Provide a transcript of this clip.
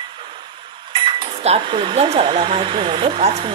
Start করে দিলাম, চালালাম micro মোডে 5 মিনিট।